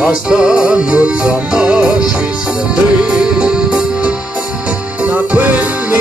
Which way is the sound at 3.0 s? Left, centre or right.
Centre.